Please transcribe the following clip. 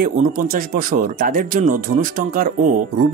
49 বছর তাদের জন্য ধনুষ্টঙ্কার ও।